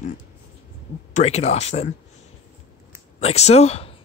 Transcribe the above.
Break it off then. Like so.